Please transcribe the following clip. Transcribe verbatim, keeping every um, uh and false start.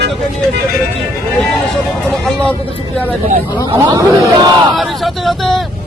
নিয়ে আসতে পেরেছি। এই জন্য সর্বপ্রথম আল্লাহর প্রতি শুকরিয়া আদায় করছি। তার সাথে সাথে।